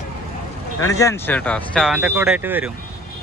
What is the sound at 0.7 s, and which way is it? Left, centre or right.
Speech, centre.